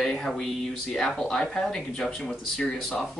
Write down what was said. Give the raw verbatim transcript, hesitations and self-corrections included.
How we use the Apple iPad in conjunction with the Sirius software.